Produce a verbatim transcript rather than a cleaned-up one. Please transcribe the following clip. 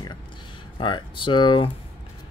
Yeah. All right, so.